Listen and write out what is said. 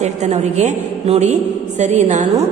ಹೇಳ್ತಾನೆ ಅವರಿಗೆ, ನೋಡಿ ಸರಿ, ನಾನು.